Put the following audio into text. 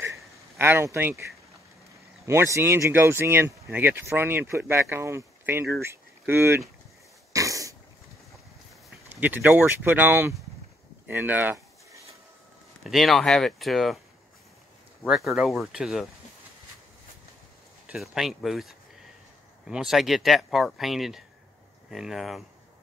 I don't think once the engine goes in and I get the front end put back on, fenders, hood, get the doors put on, and then I'll have it record over to the paint booth. And once I get that part painted, and